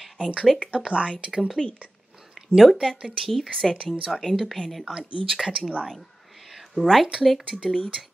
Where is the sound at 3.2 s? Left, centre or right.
Centre.